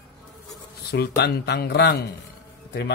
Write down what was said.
Sultan Tangerang. Terima